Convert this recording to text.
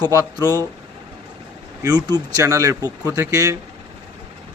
মুখপাত্র ইউটিউব চ্যানেলের পক্ষ থেকে।